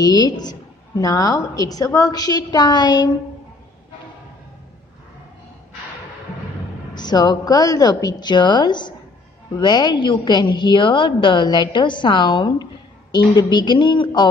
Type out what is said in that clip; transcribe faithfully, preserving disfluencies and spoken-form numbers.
Kids, now it's a worksheet time. Circle the pictures where you can hear the letter sound in the beginning of.